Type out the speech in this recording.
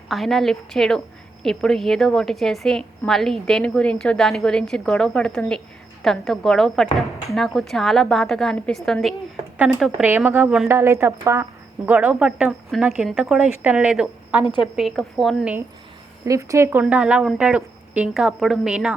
అయినా లిఫ్ట్ చేయడు. ఇప్పుడు ఏదో ఒకటి చేసి మళ్ళీ దేని గురించో దాని గురించి గొడవ పడుతుంది. తనతో గొడవ పడటం నాకు చాలా బాధగా అనిపిస్తుంది. తనతో ప్రేమగా ఉండాలే తప్ప గొడవ పడటం నాకు ఎంత కూడా ఇష్టం లేదు అని చెప్పి ఇక ఫోన్ని లిఫ్ట్ చేయకుండా అలా ఉంటాడు. ఇంకా అప్పుడు మీనా.